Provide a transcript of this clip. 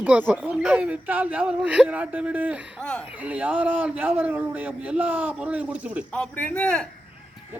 உன்னை விட்டால் தேவர்களுடைய நாட்டை விடு, இல்லை யாரால் தேவர்களுடைய எல்லா பொருளையும் கொடுத்து விடு அப்படின்னு.